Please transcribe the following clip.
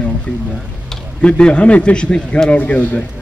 Good deal. How many fish you think you caught all together today?